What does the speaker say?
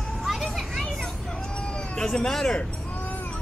Why doesn't I Doesn't matter.